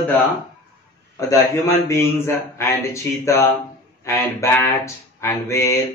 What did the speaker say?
The human beings and cheetah and bat and whale.